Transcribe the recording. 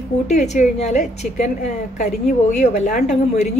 കൂട്ടി വെച്ച് കഴിഞ്ഞാൽ ചിക്കൻ കരിഞ്ഞു പോവുകയോ വല്ലാണ്ടങ്ങ് മൊരിഞ്ഞു.